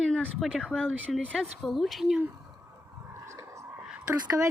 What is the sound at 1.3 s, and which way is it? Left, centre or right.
Speech, centre.